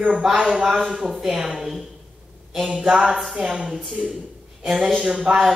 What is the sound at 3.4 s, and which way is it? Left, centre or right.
Speech, centre.